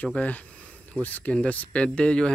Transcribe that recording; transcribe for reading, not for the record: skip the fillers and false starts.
चुका है। उसके अंदर सफ़ेदे जो है।